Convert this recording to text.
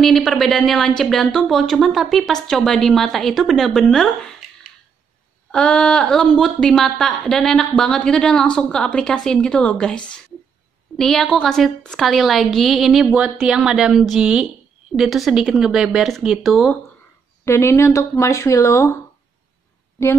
Ini perbedaannya lancip dan tumpul, cuman tapi pas coba di mata itu bener-bener lembut di mata dan enak banget gitu, dan langsung ke aplikasiin gitu loh guys. Nih aku kasih sekali lagi, ini buat yang Madame G, dia tuh sedikit ngebleber gitu. Dan ini untuk Marshwillow, dia